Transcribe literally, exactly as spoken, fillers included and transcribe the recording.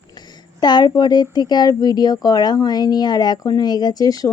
তারপরের থেকে আর ভিডিও করা হয়নি। আর এখন হয়ে গেছে।